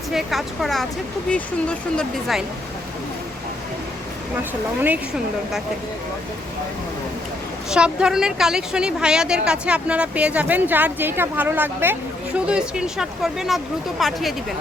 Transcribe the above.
কাজ করা আছে, খুবই সুন্দর সুন্দর ডিজাইন, মাশাআল্লাহ অনেক সুন্দর। দেখেন সব ধরনের কালেকশনই ভাইয়াদের কাছে আপনারা পেয়ে যাবেন। যার যেইটা ভালো লাগবে শুধু স্ক্রিনশট করবেন আর দ্রুত পাঠিয়ে দিবেন।